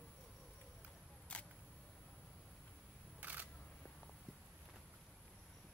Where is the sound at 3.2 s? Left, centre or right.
Right.